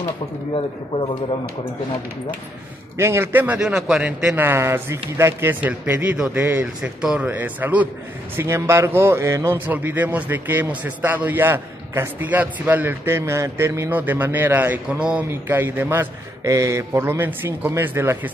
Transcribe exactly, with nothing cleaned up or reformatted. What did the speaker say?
Una posibilidad de que se pueda volver a una cuarentena rígida? Bien, el tema de una cuarentena rígida, que es el pedido del sector eh, salud. Sin embargo, eh, no nos olvidemos de que hemos estado ya castigados, si vale el tema, el término, de manera económica y demás, eh, por lo menos cinco meses de la gestión.